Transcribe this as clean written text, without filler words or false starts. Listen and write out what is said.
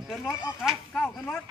ขึ้นรถ เอาขาก้าวขึ้นรถ